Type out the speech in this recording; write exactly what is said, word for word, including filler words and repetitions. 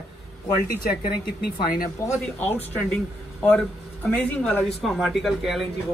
Quality check करें कितनी fine है, बहुत ही आउटस्टैंडिंग और अमेजिंग वाला जिसको हम आर्टिकल कह लें जी वो।